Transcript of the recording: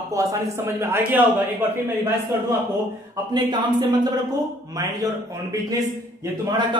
आपको आसानी से समझ में आ गया होगा। एक बार फिर मैं रिवाइज कर दूं आपको, अपने काम से मतलब रखो, mind your own business, ये तुम्हारा काम।